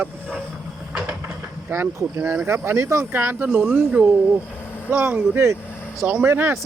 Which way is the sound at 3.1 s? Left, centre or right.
Right.